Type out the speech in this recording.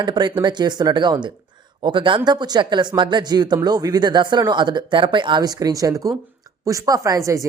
ప్రయత్నమే చేస్తున్నట్టుగా ఉంది. ఒక గంధపు చెక్కల స్మగ్లర్ జీవితంలో వివిధ దశలను అతడు తెరపై ఆవిష్కరించేందుకు పుష్ప ఫ్రాంచైజీ.